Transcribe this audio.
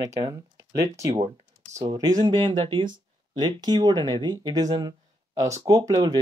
Let keyword. So reason behind that is let keyword అనేది it is an scope level.